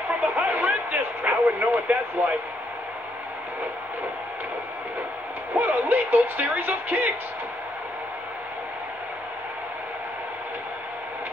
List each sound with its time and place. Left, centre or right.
0.1 s speech: right
5.5 s speech: right